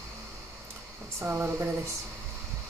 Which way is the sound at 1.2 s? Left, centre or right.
Right.